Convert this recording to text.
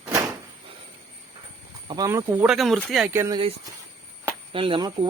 അപ്പൊ നമ്മൾ കൂടൊക്കെ വൃത്തിയാക്കിയായിരുന്നു ഗൈസ്. നമ്മൾ.